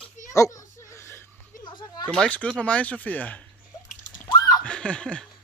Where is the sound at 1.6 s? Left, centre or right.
Left.